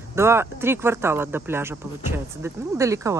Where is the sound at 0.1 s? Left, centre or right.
Centre.